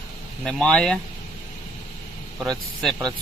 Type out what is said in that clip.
Немає. Все працює.